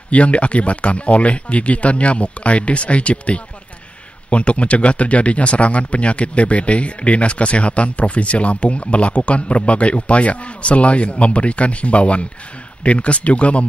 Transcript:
yang diakibatkan oleh gigitan nyamuk Aedes aegypti. Untuk mencegah terjadinya serangan penyakit DBD, Dinas Kesehatan Provinsi Lampung melakukan berbagai upaya selain memberikan himbauan. Dinkes juga